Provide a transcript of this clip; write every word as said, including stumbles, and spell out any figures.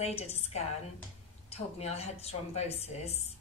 They did a scan, told me I had thrombosis.